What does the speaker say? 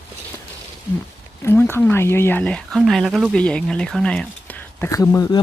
มันข้างในเยอะแยะเลย ข้างในแล้วก็ลูกใหญ่ๆอย่างนั้นเลยข้างในอ่ะ แต่คือมือเอื้อม